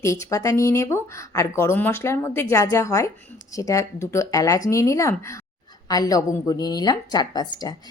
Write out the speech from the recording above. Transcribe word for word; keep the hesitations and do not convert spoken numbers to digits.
তেজপাতা নিয়ে নেব। আর গরম মশলার মধ্যে যা যা হয় সেটা দুটো এলাচ নিয়ে নিলাম আর লবঙ্গ নিয়ে নিলাম চার পাঁচটা।